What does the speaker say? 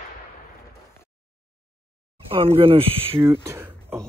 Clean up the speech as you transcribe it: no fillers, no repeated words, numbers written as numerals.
I'm gonna shoot a